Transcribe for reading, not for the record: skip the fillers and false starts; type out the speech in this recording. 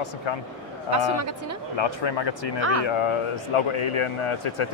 Kann. Was für Magazine? Large Frame Magazine wie das Logo Alien, CZ.